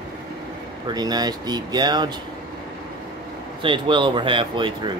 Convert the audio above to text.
Pretty nice deep gouge. I'd say it's well over halfway through.